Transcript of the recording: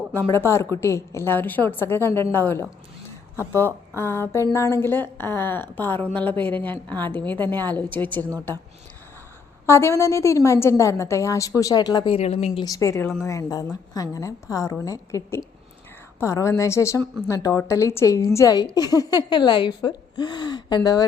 നമ്മുടെ പാറുക്കുട്ടിയെ എല്ലാവരും ഷോർട്സൊക്കെ കണ്ടിട്ടുണ്ടാവുമല്ലോ. അപ്പോൾ പെണ്ണാണെങ്കിൽ പാറു എന്നുള്ള പേര് ഞാൻ ആദ്യമേ തന്നെ ആലോചിച്ച് വെച്ചിരുന്നു കേട്ടോ. ആദ്യമേ തന്നെ തീരുമാനിച്ചിട്ടുണ്ടായിരുന്നു കേട്ടോ, ഈ ആഷ്പൂഷായിട്ടുള്ള പേരുകളും ഇംഗ്ലീഷ് പേരുകളൊന്നും വേണ്ടെന്ന്. അങ്ങനെ പാറുവിനെ കിട്ടി. പാറു വന്നതിന് ശേഷം ടോട്ടലി ചേഞ്ചായി ലൈഫ്. എന്താ.